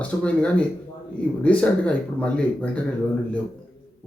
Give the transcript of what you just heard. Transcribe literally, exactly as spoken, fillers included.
నష్టపోయింది. కానీ ఈ రీసెంట్గా ఇప్పుడు మళ్ళీ వెంటనే లోన్లు లేవు.